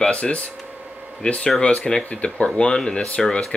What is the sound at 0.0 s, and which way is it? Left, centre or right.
Speech, left.